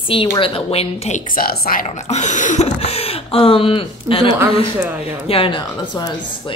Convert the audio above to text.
See where the wind takes us. I don't know. Don't ever say that again. Yeah, I know. That's why I was like.